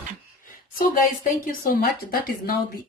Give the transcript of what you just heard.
So guys, thank you so much. That is now the